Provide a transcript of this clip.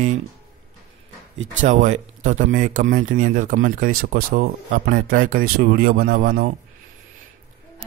ઈચ્છા હોય તો તમે કમેન્ટની અંદર કમેન્ટ કરી શકો છો. આપણે ટ્રાય કરીશું વિડીયો બનાવવાનો.